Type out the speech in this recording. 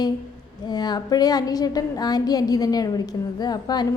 അപ്പോഴേ അനീഷേട്ടൻ aunty aunty തന്നെയാണ് വിളിക്കുന്നത്. അപ്പോൾ.